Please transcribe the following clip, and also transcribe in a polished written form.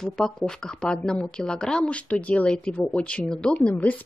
В упаковках по 1 килограмму, что делает его очень удобным в